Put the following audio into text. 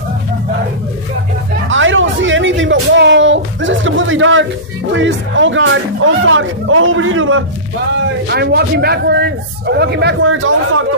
I don't see anything but wall. This is completely dark. Please. Oh God. Oh fuck. Oh. Bye. I'm walking backwards. I'm walking backwards. Oh fuck.